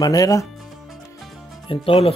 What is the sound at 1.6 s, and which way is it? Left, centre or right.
Speech, left.